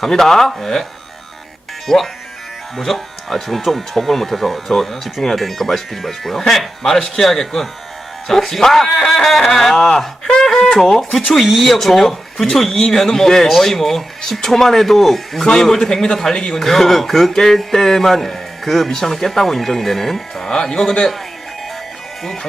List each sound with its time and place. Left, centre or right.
0.0 s speech: centre
1.9 s speech: centre
10.2 s a sound: centre
11.4 s speech: centre
15.4 s speech: centre
20.5 s speech: centre